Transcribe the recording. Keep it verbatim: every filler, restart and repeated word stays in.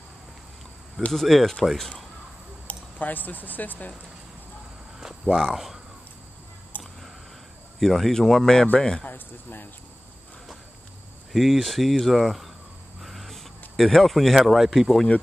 This is Ed's place. Priceless assistant. Wow. You know, he's a one-man band. Priceless management. He's, he's, uh, it helps when you have the right people on your